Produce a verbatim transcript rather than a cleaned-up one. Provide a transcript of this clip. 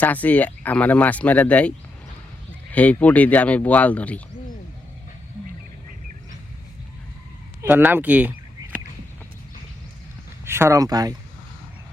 চাচি আমার মাছ মেরে দেয়, সেই পুঁটি দিয়ে আমি বোয়াল ধরি। তোর নাম কি? সরম পাই।